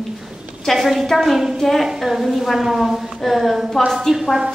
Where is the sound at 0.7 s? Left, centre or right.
Centre.